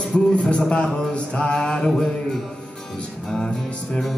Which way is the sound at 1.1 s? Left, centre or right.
Centre.